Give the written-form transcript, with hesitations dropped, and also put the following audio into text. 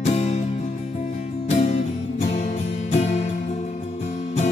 (no speech)